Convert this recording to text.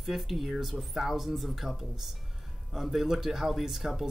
50 years with thousands of couples. They looked at how these couples